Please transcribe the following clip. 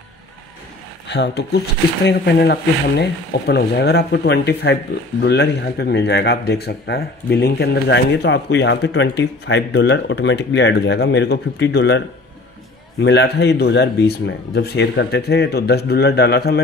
हाँ, तो कुछ इस तरह का पैनल आपके सामने ओपन हो जाएगा और आपको $25 यहाँ पे मिल जाएगा। आप देख सकते हैं बिलिंग के अंदर जाएंगे तो आपको यहाँ पे $25 ऑटोमेटिकली ऐड हो जाएगा। मेरे को $50 मिला था ये 2020 में, जब शेयर करते थे तो $10 डाला था मैंने।